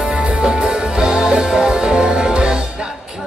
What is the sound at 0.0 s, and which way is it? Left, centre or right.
Music, right.